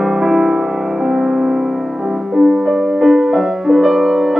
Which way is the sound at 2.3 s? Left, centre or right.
Centre.